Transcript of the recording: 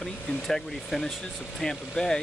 Integrity Finishes of Tampa Bay.